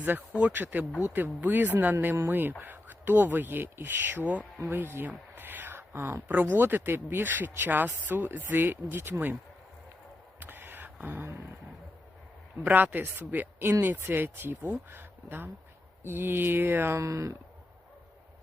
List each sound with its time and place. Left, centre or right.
0.0 s speech: right
4.6 s speech: right
5.0 s a sound: right
6.2 s speech: right
10.4 s a sound: right
12.6 s speech: right
17.0 s speech: right